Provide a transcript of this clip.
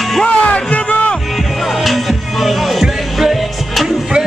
Ride, nigga! Black flags, blue flags.